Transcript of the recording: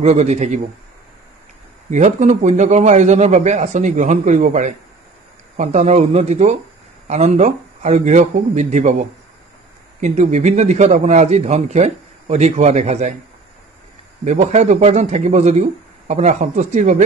অগ্ৰগতি থাকিব। গৃহত কোনো পুণ্যকৰ্ম আয়োজনৰ বাবে আঁচনি গ্ৰহণ কৰিব পাৰে। সন্তানৰ উন্নতিতো আনন্দ আৰু গৃহসুখ বৃদ্ধি পাব। কিন্তু বিভিন্ন দিশত আপোনাৰ আজি ধন ক্ষয় অধিক হোৱা দেখা যায়। ব্যৱসায়ত উপাৰ্জন থাকিব যদিও আপোনাৰ সন্তুষ্টিৰ বাবে।